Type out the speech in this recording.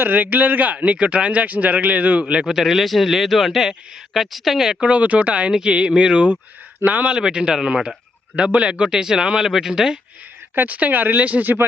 రెగ్యులర్గా నీకు ట్రాన్సాక్షన్ జరగలేదు, లేకపోతే రిలేషన్ లేదు అంటే ఖచ్చితంగా ఎక్కడో ఒక చోట ఆయనకి మీరు నామాలు పెట్టింటారనమాట. డబ్బులు ఎగ్గొట్టేసి నామాలు పెట్టింటే ఖచ్చితంగా ఆ రిలేషన్షిప్.